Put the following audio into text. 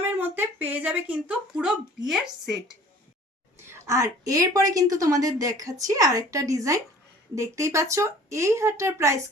এর মধ্যে পেয়ে যাবে কিন্তু পুরো বিয়ের সেট। আর এরপরে কিন্তু তোমাদের দেখাচ্ছি আরেকটা ডিজাইন, দেখতেই পাচ্ছ এই হারটার প্রাইস।